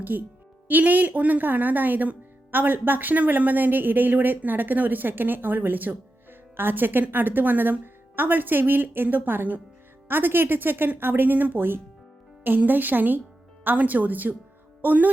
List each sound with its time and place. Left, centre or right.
0.0 s speech: right
6.6 s speech: right
12.4 s speech: right